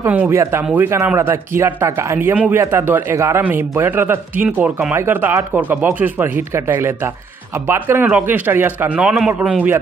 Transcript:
Movie आता है, movie का नाम रहता है कीड़ा टाका एंड ये मूवी आता है 2011 में ही। बजट रहता है 3 करोड़, कमाई करता 8 करोड़ का, बॉक्स ऑफिस पर हिट का टैग लेता। अब बात करेंगे रॉकिंग स्टार यश का। 9 नंबर पर मूवी।